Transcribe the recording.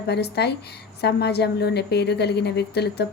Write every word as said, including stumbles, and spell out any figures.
పరుస్తాయి. సమాజంలోని పేరు కలిగిన వ్యక్తులతో.